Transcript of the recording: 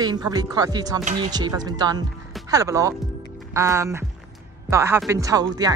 Seen probably quite a few times on YouTube, has been done a hell of a lot. But I have been told the